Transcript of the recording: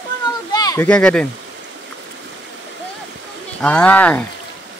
You can get in. Ah.